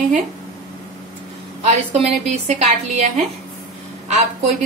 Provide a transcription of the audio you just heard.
हैं और इसको मैंने बीच से काट लिया है। आप कोई भी